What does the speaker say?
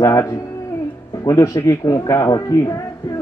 Quando eu cheguei com o carro aqui,